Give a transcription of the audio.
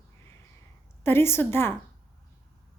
तरीसुद्धा.